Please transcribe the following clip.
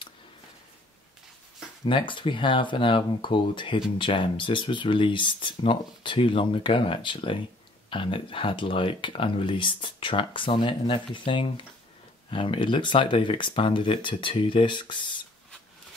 Next we have an album called Hidden Gems. This was released not too long ago actually, and it had like unreleased tracks on it and everything. It looks like they've expanded it to 2 discs.